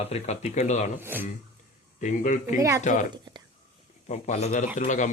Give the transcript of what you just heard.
രാത്രി കത്തിക്കേണ്ടതാണ്. Twinkle king star. ഇപ്പം പലതരത്തിലുള്ള.